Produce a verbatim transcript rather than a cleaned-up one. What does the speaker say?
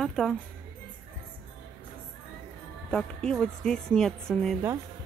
Так, и вот здесь нет цены, да?